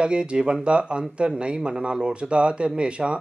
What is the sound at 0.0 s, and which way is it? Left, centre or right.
Speech, right.